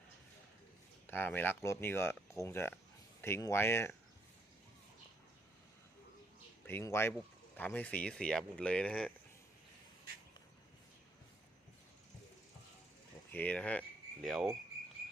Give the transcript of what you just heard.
ถ้าไม่รักรถนี่ก็คงจะทิ้งไว้ ทิ้งไว้ปุ๊บทำให้สีเสียหมดเลยนะฮะ โอเคนะฮะ เดี๋ยว